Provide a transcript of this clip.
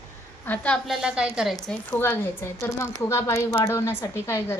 आता आपल्याला काय करायचं आहे, फुगा घ्यायचा आहे. तर मग फुगाबाई वाढवण्यासाठी काय करायचं?